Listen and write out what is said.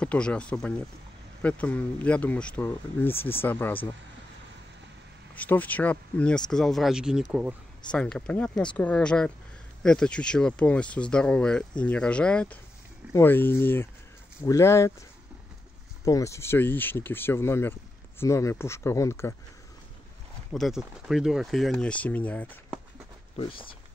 Тоже особо нет. Поэтому я думаю, что нецелесообразно. Что вчера мне сказал врач-гинеколог? Санька, понятно, скоро рожает. Это чучело полностью здоровое и не рожает. Ой, и не гуляет. Полностью все яичники, все в норме, пушка-гонка. Вот этот придурок ее не осеменяет. То есть.